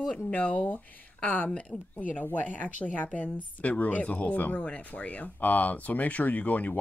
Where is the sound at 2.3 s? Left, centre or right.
Left.